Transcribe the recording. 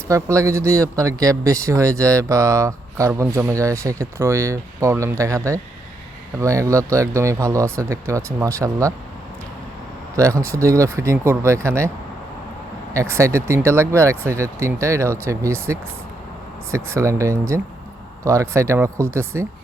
Spark প্লাগে যদি আপনার gap বেশি হয়ে যায় বা কার্বন জমে যায়, সেক্ষেত্রে ওই প্রবলেম দেখা দেয়। এবং এগুলো তো একদমই ভালো আছে, দেখতে পাচ্ছেন মাশাআল্লাহ। তো এখন শুধু এগুলো ফিটিং করবো। এখানে এক সাইডে তিনটা লাগবে আর এক সাইডে তিনটা। এটা হচ্ছে V6 6 cylinder engine. তো আরেক সাইডে আমরা খুলতেছি।